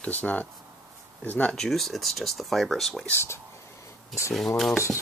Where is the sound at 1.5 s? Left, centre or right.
Centre.